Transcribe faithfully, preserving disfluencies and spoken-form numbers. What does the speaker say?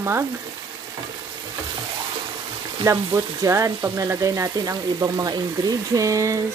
Mag lambot dyan pag nalagay natin ang ibang mga ingredients.